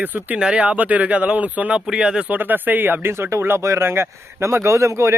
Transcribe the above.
சுத்தி நிறைய ஆபத்து இருக்கு, அதெல்லாம் உனக்கு சொன்னா புரியாது, சொல்றதா செய் அப்படின்னு சொல்லிட்டு உள்ள போயிடுறாங்க. நம்ம கௌதமுக்கு ஒரே